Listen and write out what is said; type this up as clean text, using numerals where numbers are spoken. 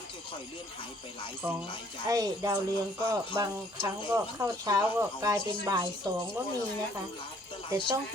ค่อยๆเลื่อนหายไปหลาย ของ สิ่งหลายอย่าง ไอ้ดาวเรืองก็บางครั้งก็เข้าเช้าก็กลายเป็นบ่าย 2ก็มีนะคะ แต่ต้อง